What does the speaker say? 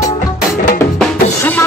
Suma.